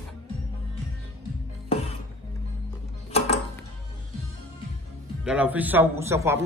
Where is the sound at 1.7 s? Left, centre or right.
Left.